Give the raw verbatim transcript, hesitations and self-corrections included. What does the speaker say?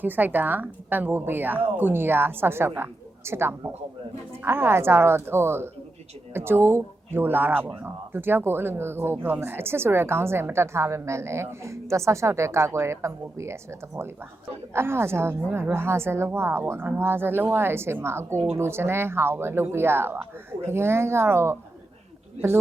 ဂရုစိုက်တာပံ့ပိုးပေးတာကူညီတာစောင့်ရှောက်တာချစ်တာမဟုတ်အဲ့ဒါကြတော့ဟိုအကျိုးလိုလားတာပေါ့နော်လူတယောက်ကိုအဲ့လိုမျိုးဟိုဘယ်လိုမလဲအချစ်ဆိုတဲ့ခေါင်းစဉ်မတပ်ထားပဲမဲ့လည်းသူစောင့်ရှောက်တယ်ကာကွယ်တယ်ပံ့ပိုးပေးတယ်ဆိုတဲ့သဘောလေးပါ။အဲ့ဒါကြတော့မျိုးက rehearsal လုပ်ရတာပေါ့နော်။ Rehearsal လုပ်ရတဲ့အချိန်မှာအကိုလိုချင်တဲ့ဟာကိုပဲလုပ်ပေးရတာပါ။တကယ်တမ်းကျတော့ဘလို့။